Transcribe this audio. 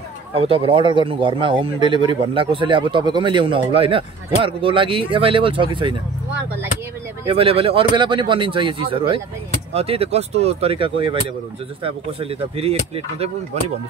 अब तपाईँहरू अर्डर गर्नु घरमा होम डेलिभरी भन्ला, कसैले अब तपाईँकोमै ल्याउनु आउला होइन, उहाँहरूको लागि एभाइलेबल छ कि छैन? उहाँहरूको लागि एभाइलेबल। एभाइलेबल अरू बेला पनि बनिन्छ यो चिजहरू है। त्यही त, कस्तो तरिकाको एभाइलेबल हुन्छ? जस्तै अब कसैले त फेरि एक प्लेट मात्रै पनि भन्नु।